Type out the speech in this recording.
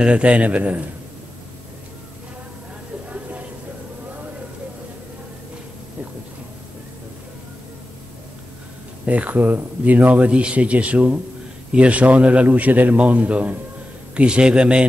Nelle tenebre. Ecco, di nuovo disse Gesù: io sono la luce del mondo, chi segue me.